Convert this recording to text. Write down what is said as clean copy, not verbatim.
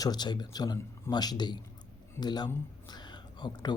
চাইবে। চলেন মাস দিই, দিলাম অক্টোবর।